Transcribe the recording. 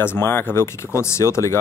As marcas, ver o que que aconteceu, tá ligado?